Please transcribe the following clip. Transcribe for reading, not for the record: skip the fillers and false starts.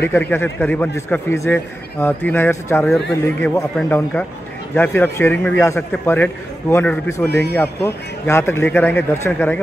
करके आ सकते, करीबन जिसका फीस है 3000 से 4000 रुपये लेंगे वो up and down का, या फिर आप शेयरिंग में भी आ सकते हैं, पर हेड 200 रुपीज़ वो लेंगे, आपको यहाँ तक लेकर आएंगे, दर्शन कराएंगे।